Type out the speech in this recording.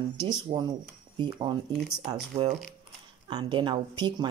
This one will be on it as well, and then I'll pick my